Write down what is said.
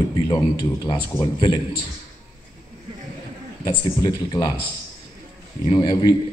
Belong to a class called villains. That's the political class. You know,